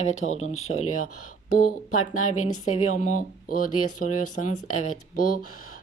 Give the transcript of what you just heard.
Evet olduğunu söylüyor. Bu partner beni seviyor mu diye soruyorsanız evet, bu.